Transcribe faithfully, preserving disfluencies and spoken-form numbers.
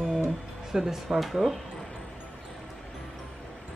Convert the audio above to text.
Se desfacă.